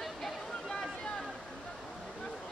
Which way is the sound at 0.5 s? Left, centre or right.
Centre.